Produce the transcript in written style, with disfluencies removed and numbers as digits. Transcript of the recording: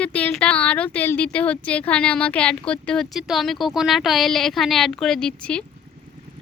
তেলটা আরও তেল দিতে হচ্ছে, এখানে আমাকে অ্যাড করতে হচ্ছে। তো আমি কোকোনাট অয়েল এখানে অ্যাড করে দিচ্ছি।